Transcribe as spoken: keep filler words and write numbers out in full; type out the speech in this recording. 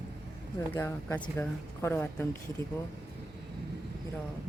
여기가 아까 제가 걸어왔던 길이고 이렇게.